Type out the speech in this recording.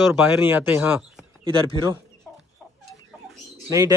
और बाहर नहीं आते। हाँ इधर फिरो नहीं।